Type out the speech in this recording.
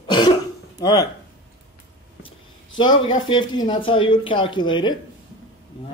All right. So we got 50, and that's how you would calculate it. All